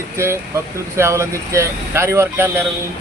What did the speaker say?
భక్తులకు సేవలు అందించే కార్యవర్గాన్ని నిర్వహించి.